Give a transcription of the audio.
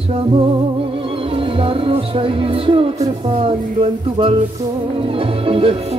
Amor, la rosa y yo trepando en tu balcón.